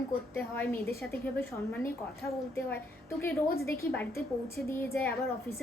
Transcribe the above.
করতে হয়, মেয়েদের সাথে কীভাবে সম্মানে কথা বলতে হয়। তোকে রোজ দেখি বাড়িতে পৌঁছে দিয়ে যায়, আবার অফিসে।